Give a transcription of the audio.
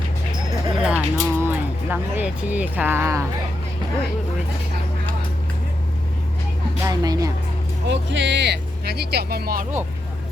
อีหลาน้อย หลังเวทีค่ะ อุ้ยอุ้ยอุ้ยได้ไหมเนี่ย โอเค หาที่เจาะมอมอลูก